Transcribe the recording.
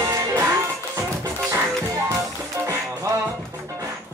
Aha.